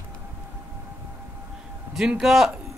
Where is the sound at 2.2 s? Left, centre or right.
Centre.